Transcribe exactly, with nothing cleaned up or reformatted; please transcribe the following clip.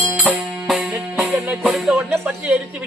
நெற்றி கண்ணை கொடுத்த உடனே பற்றி எரித்து.